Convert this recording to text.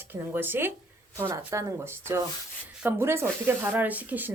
시키는 것이 더 낫다는 것이죠. 그러니까 물에서 어떻게 발화를 시키시는